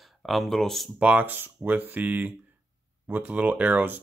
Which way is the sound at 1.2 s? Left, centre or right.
Right.